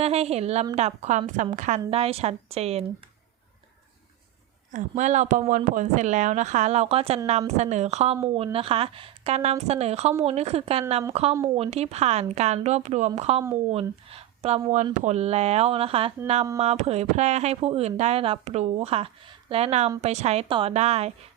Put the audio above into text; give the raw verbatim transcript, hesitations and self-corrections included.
พื่อให้เห็นลำดับความสำคัญได้ชัดเจน เมื่อเราประมวลผลเสร็จแล้วนะคะ เราก็จะนำเสนอข้อมูลนะคะ การนำเสนอข้อมูลก็คือการนำข้อมูลที่ผ่านการรวบรวมข้อมูล ประมวลผลแล้วนะคะนำมาเผยแพร่ให้ผู้อื่นได้รับรู้ค่ะ และนำไปใช้ต่อได้